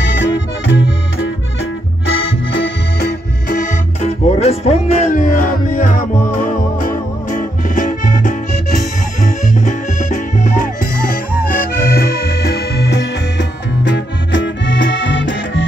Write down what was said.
Correspóndele a mi amor.